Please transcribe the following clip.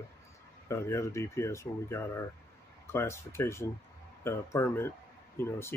The other DPS when we got our classification permit, you know,